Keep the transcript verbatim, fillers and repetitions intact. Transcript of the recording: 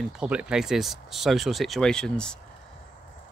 In public places, social situations.